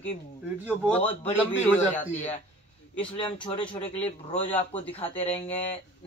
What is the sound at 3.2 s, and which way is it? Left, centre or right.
Speech, centre.